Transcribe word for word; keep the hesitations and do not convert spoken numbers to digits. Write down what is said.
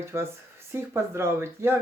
Вас всіх поздравити. Я.